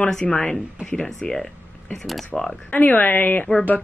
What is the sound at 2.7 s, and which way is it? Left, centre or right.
Speech, left.